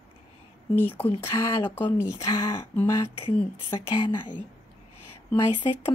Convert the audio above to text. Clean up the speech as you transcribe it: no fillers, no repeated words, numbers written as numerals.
มีคุณค่าแล้วก็มีค่ามากขึ้นสักแค่ไหน Mindset